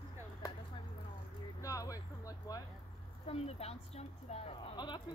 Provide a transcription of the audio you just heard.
That's why we went all weird. No, wait, from like what? From the bounce jump to that. Oh, that's.